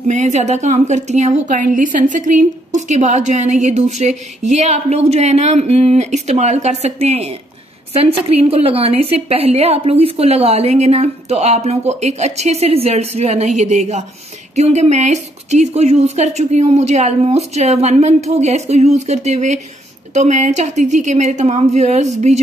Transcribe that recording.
में ज़्यादा काम करती हैं वो काइंडली सनस्क्रीन, उसके बाद जो है ना ये दूसरे, ये आप लोग जो है ना इस्तेमाल कर सकते हैं। सनस्क्रीन को लगाने से पहले आप लोग इसको लगा लेंगे ना तो आप लोगों को एक अच्छे से रिजल्ट्स जो है ना ये देगा। क्योंकि मैं इस चीज़ को यूज़ कर चुकी हूँ, मुझे ऑलमोस्ट 1 मंथ हो गया इसको यूज़ करते हुए, तो मैं चाहती थी कि मेरे तमाम व्यूअर्स भी।